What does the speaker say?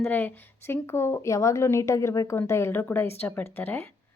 ಅಂದರೆ ಸಿಂಕು ಯಾವಾಗಲೂ ನೀಟಾಗಿರಬೇಕು ಅಂತ ಎಲ್ಲರೂ ಕೂಡ ಇಷ್ಟಪಡ್ತಾರೆ.